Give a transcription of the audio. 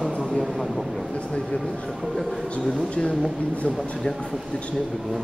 Bardzo wierna kopia. To jest najwierniejsza kopia, żeby ludzie mogli zobaczyć, jak faktycznie wygląda.